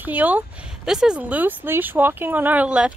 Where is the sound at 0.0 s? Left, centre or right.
Right.